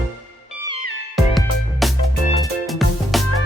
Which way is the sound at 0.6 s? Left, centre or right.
Left.